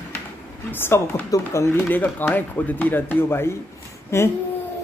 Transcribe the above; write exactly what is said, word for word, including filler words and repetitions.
सबको तुम कंघी लेकर कहाँ खोजती रहती हो भाई, हैं?